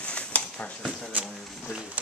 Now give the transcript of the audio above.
Probably should have said that when you were.